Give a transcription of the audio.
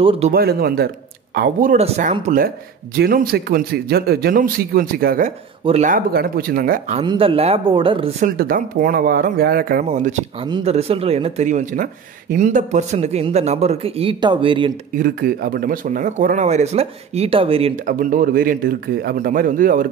ஒரு துபாயிலேருந்து வந்தார். அவரோட சாம்பிளை ஜெனோம் சீக்வன்சிக்காக ஒரு லேபுக்கு அனுப்பி வச்சுருந்தாங்க. அந்த லேபோட ரிசல்ட்டு தான் போன வாரம் வியாழக்கிழமை வந்துச்சு. அந்த ரிசல்ட்டில் என்ன தெரிய வந்துச்சுன்னா, இந்த பர்சனுக்கு, இந்த நபருக்கு ஈட்டா வேரியண்ட் இருக்குது அப்படின்ற மாதிரி சொன்னாங்க. கொரோனா வைரஸில் ஈட்டா வேரியண்ட் அப்படின்ற ஒரு வேரியண்ட் இருக்குது அப்படின்ற மாதிரி வந்து அவர்.